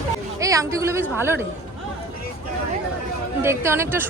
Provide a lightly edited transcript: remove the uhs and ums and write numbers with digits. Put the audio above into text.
এই আংটিগুলো বেশ ভালো রে, দেখতে অনেকটা।